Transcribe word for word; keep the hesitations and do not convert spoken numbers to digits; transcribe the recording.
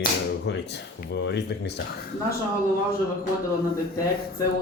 Горить в різних місцях. Наша голова вже виходила на ДТЕК, це.